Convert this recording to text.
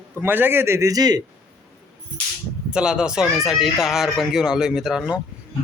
मजा घेते तिची. चला, आता स्वामींसाठी इथं हार पण घेऊन आलोय मित्रांनो.